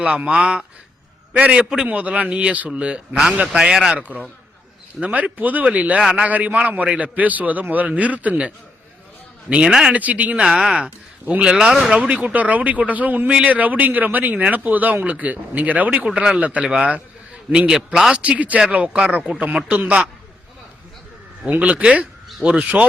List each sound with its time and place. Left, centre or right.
0.0 s a man's voice: right
4.9 s a man's voice: right
9.6 s a man's voice: centre
9.9 s a man's voice: right
10.4 s a man's voice: centre
10.8 s a man's voice: right
11.9 s a man's voice: right
16.0 s a man's voice: centre
16.4 s a man's voice: right
17.7 s a man's voice: centre
18.2 s a man's voice: right
21.6 s a man's voice: right